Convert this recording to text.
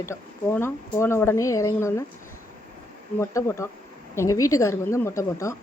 போனோம். போன உடனே இறங்கினோடனே மொட்டை போட்டோம். எங்கள் வீட்டுக்காருக்கு வந்து மொட்டை போட்டோம்.